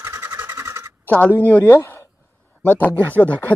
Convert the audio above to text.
चालू ही नहीं हो रही है। मैं थक गया इसको धक्का।